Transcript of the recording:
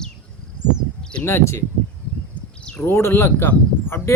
என்னாச்சு? ரோடெல்லாம் அப்படியே.